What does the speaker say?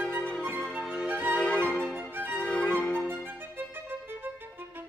(no speech)